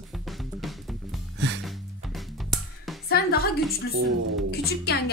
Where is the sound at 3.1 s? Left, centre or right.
Left.